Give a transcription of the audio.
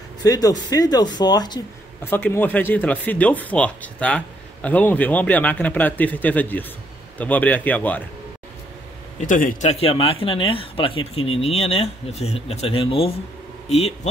Se deu sorte, é só que MOSFET de entrada. Se deu sorte, tá? Mas vamos ver, vamos abrir a máquina para ter certeza disso. Então vou abrir aqui agora. Então, gente, tá aqui a máquina, né? Plaquinha pequenininha, né? Nessa Lenovo. E